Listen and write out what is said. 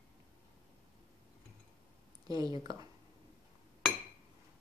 There you go.